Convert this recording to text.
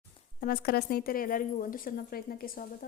ನಮಸ್ಕಾರ ಸ್ನೇಹಿತರೆ, ಎಲ್ಲರಿಗೂ ಒಂದು ಸಣ್ಣ ಪ್ರಯತ್ನಕ್ಕೆ ಸ್ವಾಗತ.